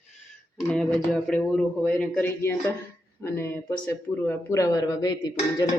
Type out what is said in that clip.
અને આ બાજુ આપણે ઓરો હવારે કરી ગયા હતા અને પછી પૂરા વારવા ગઈ હતી, પણ જલે.